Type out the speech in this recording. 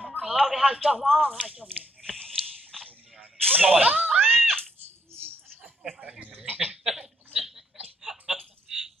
គេហៅចុះមកហៅចុះមក។ លយ។